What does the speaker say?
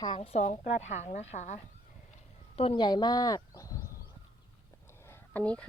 ถางสองกระถางนะคะ ต้นใหญ่มาก อันนี้